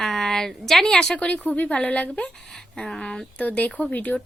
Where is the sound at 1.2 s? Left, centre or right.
Left.